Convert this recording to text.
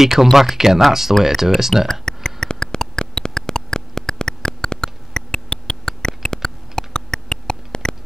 Come back again. That's the way to do it, isn't it?